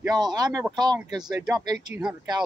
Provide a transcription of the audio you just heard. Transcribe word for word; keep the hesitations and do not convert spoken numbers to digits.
You know, I remember calling because they dumped eighteen hundred cows.